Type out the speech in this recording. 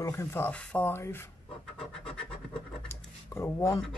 We're looking for a 5. Got a 1.